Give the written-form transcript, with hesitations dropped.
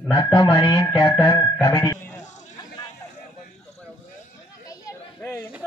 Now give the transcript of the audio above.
நத்தம் அணியின் captain committee.